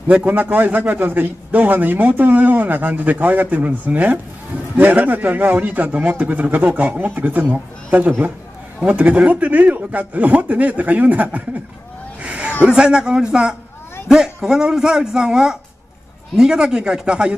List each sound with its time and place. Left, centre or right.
0.1 s a man's voice: right
12.2 s a sound: centre
12.6 s a man's voice: centre